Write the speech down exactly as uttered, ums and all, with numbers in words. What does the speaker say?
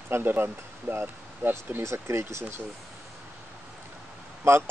Aan de rand, daar, daar zitten meestal kreekjes en zo. Maar een